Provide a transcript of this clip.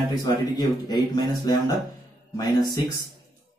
Matrix what it give? 8 minus lambda minus 6.